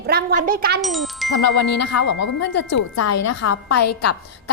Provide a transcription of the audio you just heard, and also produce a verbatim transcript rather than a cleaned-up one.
รางวัลด้วยกันสำหรับวันนี้นะคะ หวังว่าเพื่อนๆจะจุใจนะคะ ไปกับ